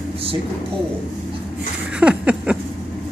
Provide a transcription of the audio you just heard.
Sacred pole.